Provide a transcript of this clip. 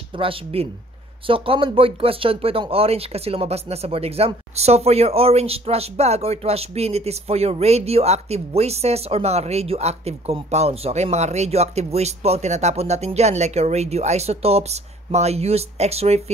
Trash bin. So, common board question po itong orange kasi lumabas na sa board exam. So, for your orange trash bag or trash bin, it is for your radioactive wastes or mga radioactive compounds. Okay, mga radioactive waste po ang tinatapon natin dyan, like your radioisotopes, mga used x-ray.